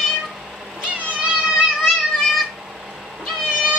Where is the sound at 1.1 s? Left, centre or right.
Right.